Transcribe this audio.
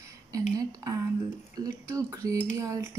in it, and little gravy I'll